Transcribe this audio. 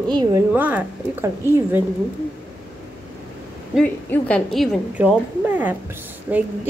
Even write. You can even draw maps like.